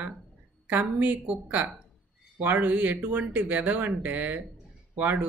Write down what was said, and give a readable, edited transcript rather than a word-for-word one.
కమ్మి కుక్క. వాడు ఎటువంటి వెధవంటే వాడు.